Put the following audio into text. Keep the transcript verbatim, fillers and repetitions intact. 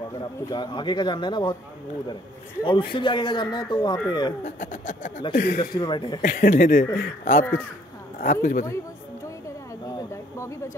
अगर आपको जा, आगे का जानना है ना बहुत, वो उधर है, और उससे भी आगे का जानना है तो वहाँ पे है, लक्ष्मी इंडस्ट्री में बैठे हैं। नहीं नहीं, आप कुछ आप कुछ बताइए। वही बस जो ये कह रहे हैं, I agree with that. Bobby.